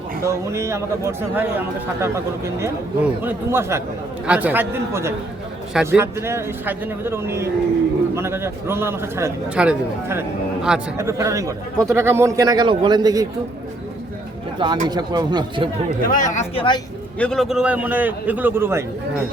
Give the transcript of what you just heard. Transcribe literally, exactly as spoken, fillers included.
তো উনি আমাকে বলছে, ভাই, আমাকে সাতটা আটটা গরু কিনে দিয়ে। হুম। উনি দু মাস রাখবে, মানে আচ্ছা। ষাট দিন প্রজেক্ট। ষাট দিন? সাত দিনের, এই ষাট দিনের ভিতরে উনি মনে করেন রমজান মাসে ছাড়ে দিবে। ছাড়ে দিবে। ছাড়ে দিবে। আচ্ছা। একটু ফেটারিং করে। কত টাকা মন কেনা গেল বলেন দেখি একটু। তো আমি হিসাব করবো না, হিসাব করবো। এ ভাই, আজকে ভাই এগুলো গরু ভাই, মনে হয় এগুলো গরু ভাই। হ্যাঁ।